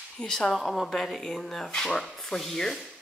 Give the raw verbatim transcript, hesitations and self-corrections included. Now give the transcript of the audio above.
Hier staan nog allemaal bedden in uh, voor, voor hier.